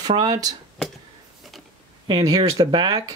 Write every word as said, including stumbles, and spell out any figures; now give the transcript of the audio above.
Front, and here's the back.